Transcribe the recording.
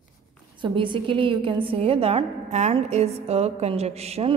So basically you can say that and is a conjunction.